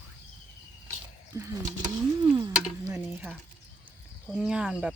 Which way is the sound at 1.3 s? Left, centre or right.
Centre.